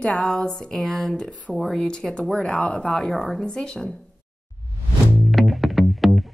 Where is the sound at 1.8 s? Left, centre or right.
Centre.